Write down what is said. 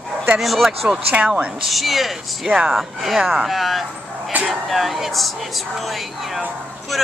That intellectual challenge. She is. Yeah, yeah. And it's really, you know, put